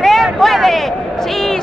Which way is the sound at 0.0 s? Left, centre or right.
Centre.